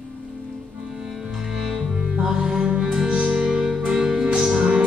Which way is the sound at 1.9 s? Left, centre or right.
Right.